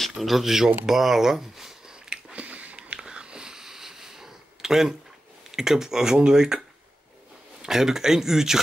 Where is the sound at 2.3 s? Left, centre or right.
Right.